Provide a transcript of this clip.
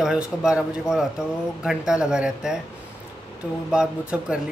भाई उसका 12 बजे कॉल आता है, वो घंटा लगा रहता है। तो बात बूत सब कर ली।